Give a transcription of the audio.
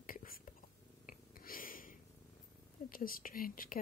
Goofball. Such a strange cat.